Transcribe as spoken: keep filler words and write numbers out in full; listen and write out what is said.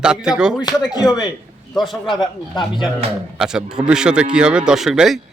তার থেকেও ভবিষ্যতে কি হবে দর্শকরা তা বিচার করবে। আচ্ছা, ভবিষ্যতে কি হবে দর্শকরাই।